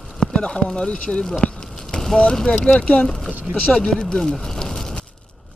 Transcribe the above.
Gene hayvanları içeri bıraktık. Baharı beklerken kışa geri döndük.